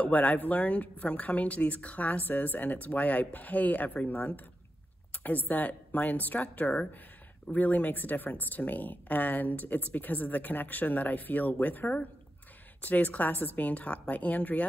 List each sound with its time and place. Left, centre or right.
0.0 s speech: left